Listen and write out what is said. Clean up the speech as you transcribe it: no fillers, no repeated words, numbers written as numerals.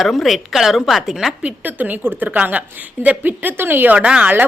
Red கலரும் பார்த்தீங்கன்னா பிட்டு துணி கொடுத்துருக்காங்க. இந்த பிட்டு துணியோட அளவு.